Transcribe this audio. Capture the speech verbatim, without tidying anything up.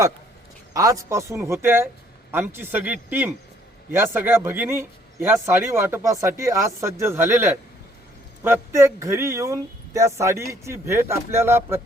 आजपासून होते आहे. आमची सगळी टीम, ह्या सगळ्या भगिनी ह्या साडी वाटपासाठी आज सज्ज झालेल्या आहेत. प्रत्येक घरी येऊन त्या साडीची भेट आपल्याला प्रत्येक.